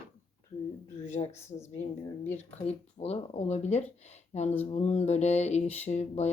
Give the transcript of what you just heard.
duyacaksınız bilmiyorum. Bir kayıp olabilir. Yalnız bunun böyle yaşı bayağı.